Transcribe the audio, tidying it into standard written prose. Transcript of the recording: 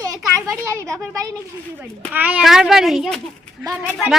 কার বাড়ি যাবি? বাপের বাড়ি নাকি শ্বশুর বাড়ি? কার বাড়ি? বাপের বাড়ি।